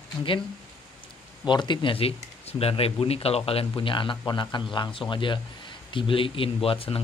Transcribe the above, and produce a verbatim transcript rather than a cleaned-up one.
Mungkin worth it nggak sih sembilan ribu nih? Kalau kalian punya anak ponakan langsung aja dibeliin buat seneng.